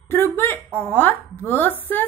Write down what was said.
Triple R versus.